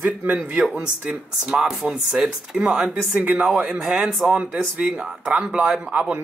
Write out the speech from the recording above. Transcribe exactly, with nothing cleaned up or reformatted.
Widmen wir uns dem Smartphone selbst immer ein bisschen genauer im Hands-on, deswegen dranbleiben, abonnieren.